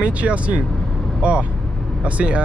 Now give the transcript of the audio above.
Assim, ó, assim,